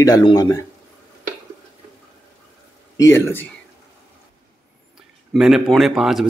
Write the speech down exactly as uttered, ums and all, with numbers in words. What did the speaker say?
डालूंगा मैं। ये लो जी, मैंने पौने पाँच।